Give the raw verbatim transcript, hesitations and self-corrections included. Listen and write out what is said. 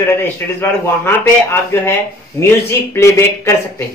रहता है status bar, वहां पे आप जो है म्यूजिक प्लेबैक कर सकते हैं।